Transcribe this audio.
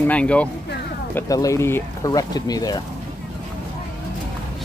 Mango, but the lady corrected me there.